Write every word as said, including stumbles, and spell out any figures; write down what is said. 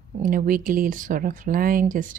in a wiggly sort of line, just